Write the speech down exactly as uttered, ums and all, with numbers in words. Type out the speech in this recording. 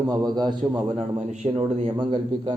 അവകാശവും അവനാണ്. മനുഷ്യനോട് നിയമം കൽപ്പിക്കാൻ.